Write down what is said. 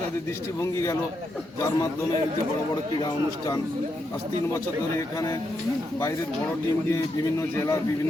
তাদের দৃষ্টিভঙ্গি গেল, যার মাধ্যমে এই যে বড় বড় ক্রীড়া অনুষ্ঠান আজ 3 বছর ধরে এখানে বাইরের বড় টিম দিয়ে বিভিন্ন জেলার বিভিন্ন।